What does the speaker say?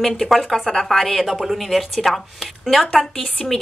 Mente qualcosa da fare dopo l'università. Ne ho tantissimi.